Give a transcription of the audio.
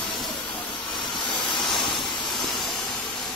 (no speech)